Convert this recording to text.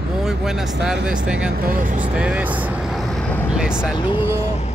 Muy buenas tardes tengan todos ustedes. Les saludo.